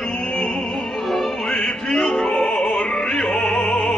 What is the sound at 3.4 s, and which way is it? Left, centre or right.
Music, left.